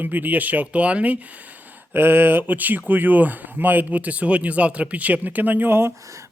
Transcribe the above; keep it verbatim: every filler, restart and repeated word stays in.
Автомобіль є ще актуальний. Е, очікую, мають бути сьогодні-завтра підшипники на нього.